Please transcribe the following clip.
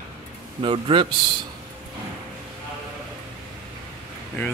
No drips.